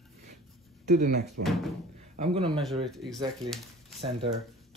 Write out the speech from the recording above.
To the next one. I'm gonna measure it exactly center.